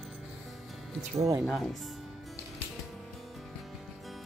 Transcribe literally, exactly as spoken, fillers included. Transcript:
It's really nice.